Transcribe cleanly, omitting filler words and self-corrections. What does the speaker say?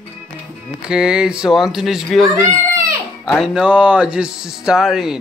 Okay, so Anthony's building. I know, just starting.